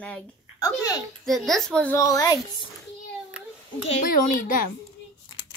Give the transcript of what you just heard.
Egg. Okay. This was all eggs. Okay. We don't need them.